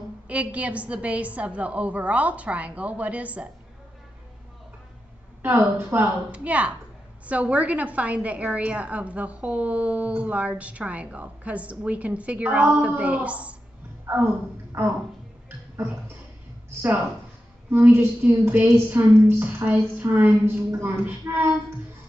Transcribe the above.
It gives the base of the overall triangle. What is it? Oh, 12. Yeah. So we're going to find the area of the whole large triangle because we can figure out the base. Oh. Okay. So let me just do base times height times 1/2.